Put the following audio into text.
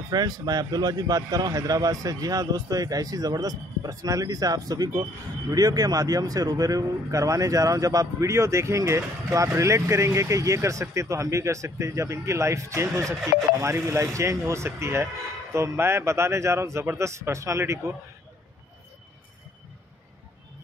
Friends, मैं अब्दुल वाजिद बात कर रहा हूँ हैदराबाद से। जी हाँ दोस्तों, एक ऐसी ज़बरदस्त पर्सनालिटी से आप सभी को वीडियो के माध्यम से रूबरू करवाने जा रहा हूँ। जब आप वीडियो देखेंगे तो आप रिलेट करेंगे कि ये कर सकते तो हम भी कर सकते हैं। जब इनकी लाइफ चेंज हो सकती है तो हमारी भी लाइफ चेंज हो सकती है। तो मैं बताने जा रहा हूँ ज़बरदस्त पर्सनालिटी को।